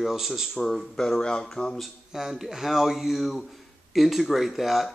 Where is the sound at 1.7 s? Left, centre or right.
Centre.